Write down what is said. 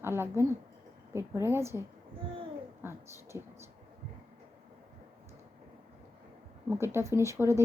আর লাগবে না? পেট ভরে গেছে? আচ্ছা ঠিক আছে, মুখেরটা ফিনিশ করে।